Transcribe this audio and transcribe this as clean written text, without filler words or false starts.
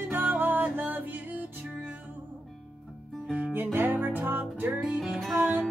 Know I love you true. You never talk dirty behind.